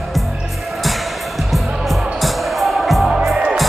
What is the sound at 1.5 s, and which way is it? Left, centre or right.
Music, centre.